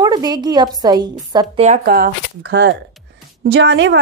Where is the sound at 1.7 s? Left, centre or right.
Right.